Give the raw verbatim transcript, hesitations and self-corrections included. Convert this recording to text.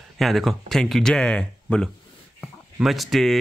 यहाँ देखो, thank you, जय बोलो मचते।